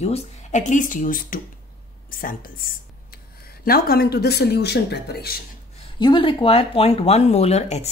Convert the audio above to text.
Use at least use 2 samples. Now coming to the solution preparation. You will require 0.1 molar.